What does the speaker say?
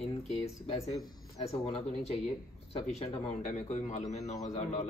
In case वैसे ऐसा होना तो नहीं चाहिए, सफिशिएंट अमाउंट है, मेरे को भी मालूम है $9,000।